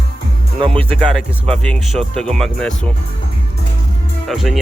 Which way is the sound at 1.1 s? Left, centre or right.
Centre.